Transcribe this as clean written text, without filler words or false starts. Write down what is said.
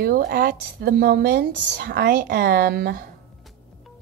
At the moment, I am